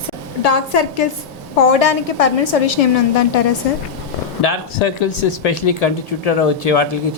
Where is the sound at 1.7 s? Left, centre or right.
Left.